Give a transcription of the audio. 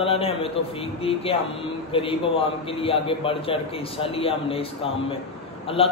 ने हमें तौफीक दी कि हम गरीब आवाम के लिए आगे बढ़ चढ़ के हिस्सा लिया हमने इस काम में। अल्लाह।